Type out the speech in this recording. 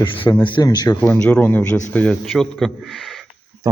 Все на семечках, лонжерони вже стоять чітко.